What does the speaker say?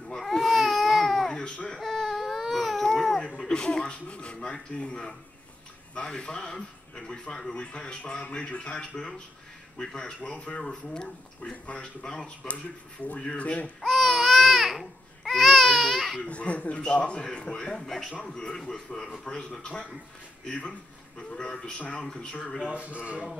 What he has done, what he has said. But we were able to go to Washington in 1995, and we passed 5 major tax bills. We passed welfare reform. We passed a balanced budget for 4 years in a row. We were able to do some headway, make some good with President Clinton, even with regard to sound conservative.